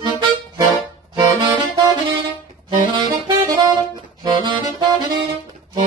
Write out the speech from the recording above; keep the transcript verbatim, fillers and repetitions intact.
(no speech)